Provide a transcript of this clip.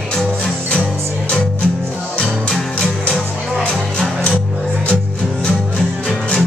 (no speech)